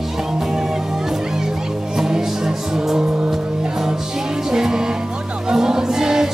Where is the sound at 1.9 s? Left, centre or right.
Centre.